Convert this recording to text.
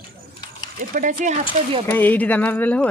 ଏପଟେ ଆସିକି ହାତ ଦିଅ। କାଇଁ, ଏଇଠି ଦାନା ଦେଲେ ହବ।